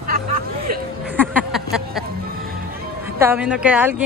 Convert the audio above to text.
Estaba viendo que alguien.